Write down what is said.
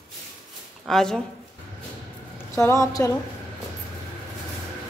आ जाओ, चलो आप चलो।